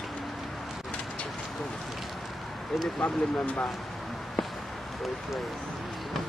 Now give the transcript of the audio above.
Any family member or friends.